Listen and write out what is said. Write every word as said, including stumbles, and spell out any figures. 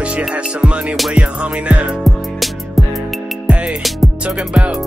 Wish you had some money, where your homie now? Hey, talking about.